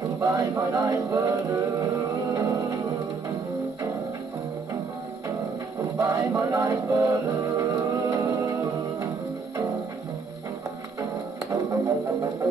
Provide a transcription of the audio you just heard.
Goodbye, my nice balloon. Goodbye, my nice balloon.